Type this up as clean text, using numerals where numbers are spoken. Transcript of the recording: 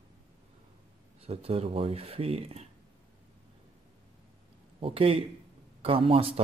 Setări Wi-Fi. Ok, cam asta.